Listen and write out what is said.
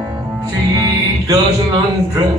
She doesn't undress.